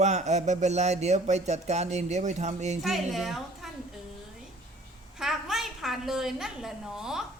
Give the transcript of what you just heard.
ว่าเออไม่เป็นไรเดี๋ยวไปจัดการเองเดี๋ยวไปทำเอง ใช่แล้วท่านเอ๋ย หากไม่ผ่านเลยนั่นแหละหนอ